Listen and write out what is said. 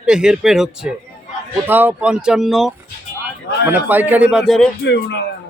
হেরফের হচ্ছে, কোথাও 55 মানে পাইকারি বাজারে।